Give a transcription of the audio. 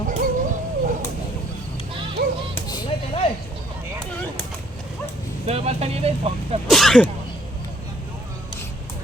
เสิร์ฟมาทางนี้ได้สองแบบ